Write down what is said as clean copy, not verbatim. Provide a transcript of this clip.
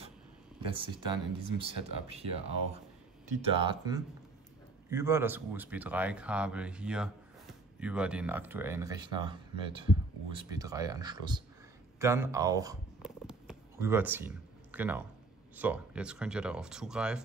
Lässt sich dann in diesem Setup hier auch die Daten über das USB 3 Kabel hier über den aktuellen Rechner mit USB 3 Anschluss dann auch rüberziehen. Genau. So, jetzt könnt ihr darauf zugreifen.